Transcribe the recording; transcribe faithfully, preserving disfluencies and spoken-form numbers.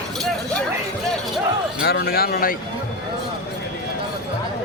ఇంకా రెండు గాన్లు ఉన్నాయి.